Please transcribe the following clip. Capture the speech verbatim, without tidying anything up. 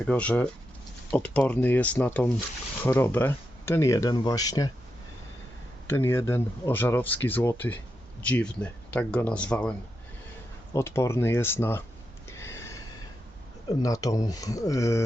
Że odporny jest na tą chorobę. Ten jeden właśnie. Ten jeden ożarowski złoty dziwny, tak go nazwałem. Odporny jest na, na tą yy,